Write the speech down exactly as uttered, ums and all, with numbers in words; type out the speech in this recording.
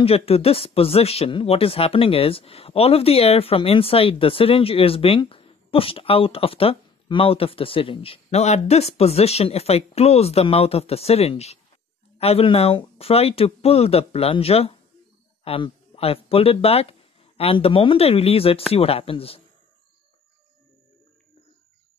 To this position, what is happening is all of the air from inside the syringe is being pushed out of the mouth of the syringe. Now at this position, if I close the mouth of the syringe, I will now try to pull the plunger. I'm, I've pulled it back, and the moment I release it, see what happens.